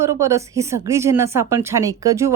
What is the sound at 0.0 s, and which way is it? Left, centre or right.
Speech, centre.